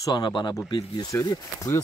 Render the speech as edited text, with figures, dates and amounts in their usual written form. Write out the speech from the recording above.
Sonra bana bu bilgiyi söylüyor. Bu yıl